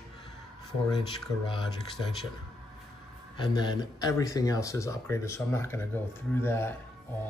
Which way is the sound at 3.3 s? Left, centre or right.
Centre.